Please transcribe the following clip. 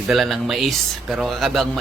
Dala ng mais, pero kakaibang.